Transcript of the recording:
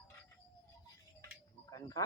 ดูกันครับ